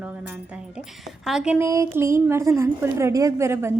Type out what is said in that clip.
ಹೋಗೋಣ ಅಂತ ಹೇಳಿ. ಹಾಗೆಯೇ ಕ್ಲೀನ್ ಮಾಡಿದೆ. ನಾನು ಫುಲ್ ರೆಡಿಯಾಗಿ ಬೇರೆ ಬಂದು.